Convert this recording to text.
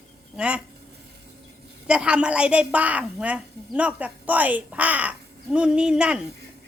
นะ จะทำอะไรได้บ้างนะ นอกจากก้อยผ้านู่นนี่นั่น